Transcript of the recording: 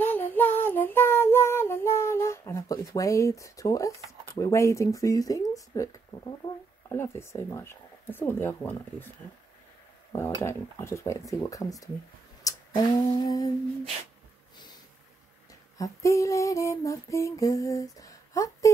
La la la la la la la la la. And I've got this wade tortoise. We're wading through things. Look, I love this so much. I saw the other one I used to have. Well, I don't. I'll just wait and see what comes to me. I feel it in my fingers. I feel